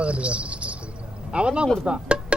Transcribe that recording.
அவன் தான் கொடுத்தான்.